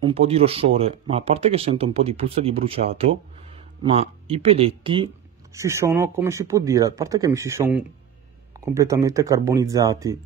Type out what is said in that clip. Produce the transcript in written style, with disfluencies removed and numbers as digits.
Un po' di rossore, ma a parte che sento un po' di puzza di bruciato, ma i peletti si sono, come si può dire, a parte che mi si sono completamente carbonizzati.